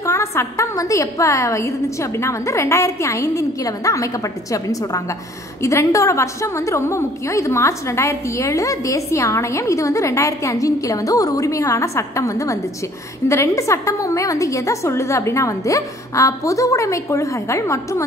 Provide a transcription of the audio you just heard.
சட்டம் வந்து எப்போ இருந்துச்சு அப்படின்னா வந்து 2005 கீழே வந்து அமைக்கப்பட்டுச்சு அப்படின்னு சொல்கிறாங்க. இது ரெண்டோட வருஷம் வந்து ரொம்ப முக்கியம். இது மார்ச் 2007 தேசிய ஆணையம், இது வந்து 2005 கீழே வந்து ஒரு உரிமைகளான சட்டம் வந்து வந்துச்சு. இந்த ரெண்டு சட்டமுமே வந்து எதை சொல்லுது அப்படின்னா வந்து பொது உடைமை கொள்கைகள் மற்றும்